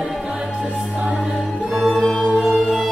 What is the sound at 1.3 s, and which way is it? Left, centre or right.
Music, centre.